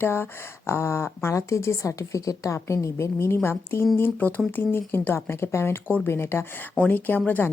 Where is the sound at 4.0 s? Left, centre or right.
Left.